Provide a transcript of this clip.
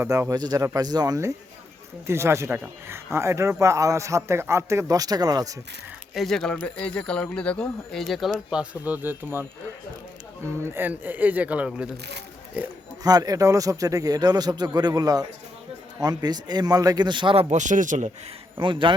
দেওয়া হয়েছে, যেটার প্রাইস অনলি 380 টাকা। এটার প্রায় 7 থেকে 8 থেকে 10টা কালার আছে। এই যে কালারগুলি দেখো, এই যে কালার প্লাস হলো যে তোমার এই যে কালারগুলি দেখো। হ্যাঁ, এটা হলো সবচেয়ে, এটা কি, এটা হলো সবচেয়ে গরিবুল্লাহ ওয়ান পিস। এই মালটা কিন্তু সারা বছরই চলে এবং জানেন।